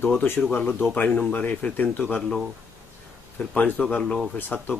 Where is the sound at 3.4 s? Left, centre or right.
Centre.